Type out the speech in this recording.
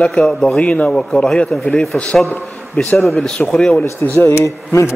لك ضغينة وكراهية في الصدر بسبب السخرية والاستهزاء منه.